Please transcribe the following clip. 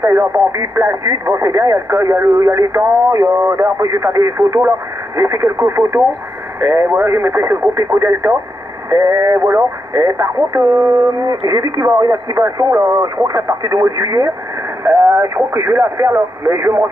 Bambi, plein sud, bon c'est bien, il y a l'étang, d'ailleurs après je vais faire des photos là, j'ai fait quelques photos, et voilà, je mettrai sur le groupe Eco Delta, et voilà. Et par contre, j'ai vu qu'il va y avoir une activation là, je crois que c'est à partir du mois de juillet, je crois que je vais la faire là, mais je vais me